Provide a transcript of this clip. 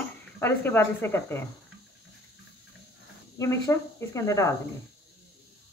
और इसके बाद इसे करते हैं। ये मिक्सचर इसके अंदर डाल देंगे।